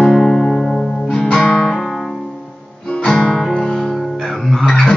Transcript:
Am I